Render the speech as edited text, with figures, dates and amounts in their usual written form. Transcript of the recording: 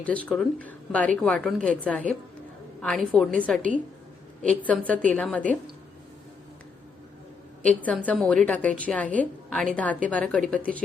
Adjust करून बारीक वाटून घ्यायचं आहे. आणि फोडणीसाठी 1 चमचा तेलामध्ये 1 चमचा मोहरी टाकायची आहे आणि 10 ते 12 कढीपत्त्याची.